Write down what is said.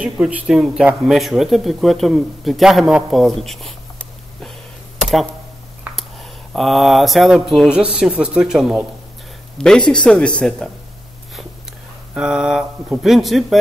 Които ще стигнем до тях мешовете, при което при тях е малко по-различно. Така. Сега да продължа с Infrastructure Node. Basic Service Set по принцип.